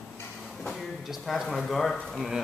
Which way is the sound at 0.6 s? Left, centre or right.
Centre.